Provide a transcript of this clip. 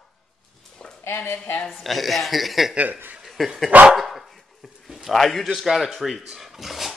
And it has begun. You just got a treat.